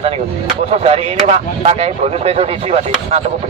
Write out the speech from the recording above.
Khusus hari ini, Pak, pakai bonus peso siji, Pak Dik. Nah, tuku.